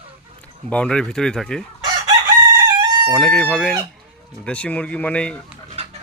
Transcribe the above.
বাউন্ডারির ভিতরেই থাকে। অনেকেই ভাবেন দেশি মুরগি মানেই।